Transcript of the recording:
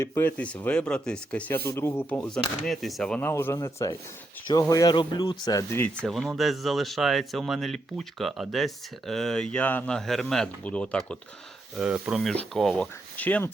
Ліпитись, вибратись, касету другу замінитися, вона вже не цей. З чого я роблю це? Дивіться, воно десь залишається у мене ліпучка, а десь я на гермет буду отак от проміжково. Чим